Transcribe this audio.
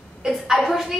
I personally